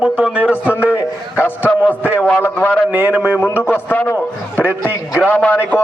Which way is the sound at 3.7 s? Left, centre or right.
Left.